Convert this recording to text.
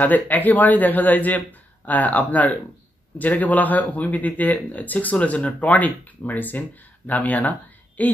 যাদের একেবারেই দেখা যায় যে আপনার যেটাকে বলা হয় হোমিওপ্যাথিতে সেক্সুয়ালের জন্য tonic medicine damiana, এই